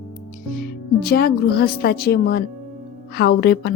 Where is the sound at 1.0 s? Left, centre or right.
Left.